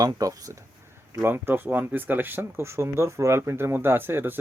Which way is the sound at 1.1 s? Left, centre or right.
Right.